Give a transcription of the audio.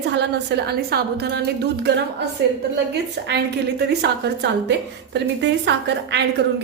झाला नसेल आणि साबुदाणा आणि दूध गरम असेल तर लगेच ॲड केली तरी साखर चालते. तर मी ते साखर ॲड करून.